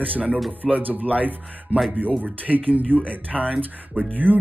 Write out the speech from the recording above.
Listen, I know the floods of life might be overtaking you at times, but you